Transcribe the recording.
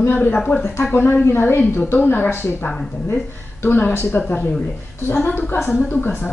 Me abre la puerta, está con alguien adentro, toda una galleta, ¿me entendés? Toda una galleta terrible. Entonces, anda a tu casa, anda a tu casa.